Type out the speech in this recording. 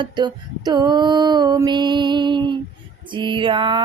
তুমি। চিরা।